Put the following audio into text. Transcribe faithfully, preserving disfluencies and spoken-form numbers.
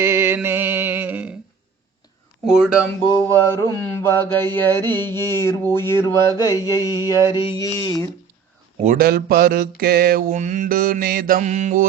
உடம்பு வரும் வகையறியீர் உயிர் வகையை அறியீர் உடல் பருக்க உண்டு நிதம்.